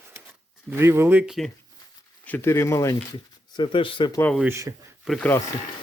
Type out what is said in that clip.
Дві великі, чотири маленькі. Це теж все плаваючі прикраси.